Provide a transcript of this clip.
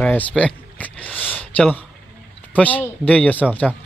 Respect. Chalo, push, do it yourself. Cha.